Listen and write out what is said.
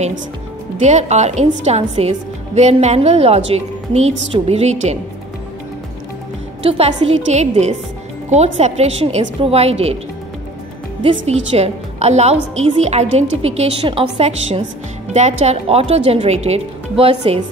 There are instances where manual logic needs to be written. To facilitate this, code separation is provided. This feature allows easy identification of sections that are auto-generated versus